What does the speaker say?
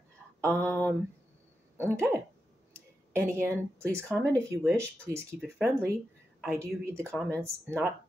Okay. And again, please comment if you wish. Please keep it friendly. I do read the comments, not